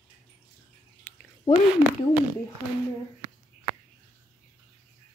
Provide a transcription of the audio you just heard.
What are you doing behind there?